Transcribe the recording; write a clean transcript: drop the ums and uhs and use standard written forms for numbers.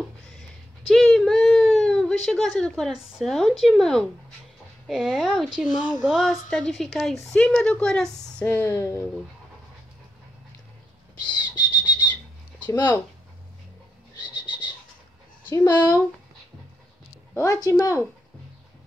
Timão, você gosta do coração, Timão? É, o Timão gosta de ficar em cima do coração. Timão. Timão. Ô, Timão.